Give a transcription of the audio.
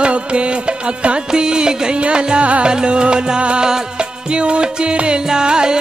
के अखां थी गईयां लालो लाल, क्यों चिर लाए।